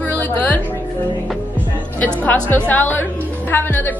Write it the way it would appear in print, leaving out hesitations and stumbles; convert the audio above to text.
Really good. It's Costco salad. I have another